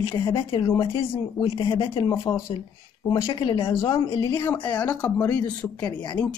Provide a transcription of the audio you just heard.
التهابات الروماتيزم والتهابات المفاصل ومشاكل العظام اللي ليها علاقة بمريض السكري. يعني انت.